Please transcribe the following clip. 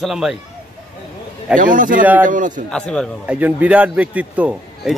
সালাম ভাই, কেমন আছেন আপনি? কেমন আছেন? আছি ভাই ভালো। একজন বিরাট ব্যক্তিত্ব। এই।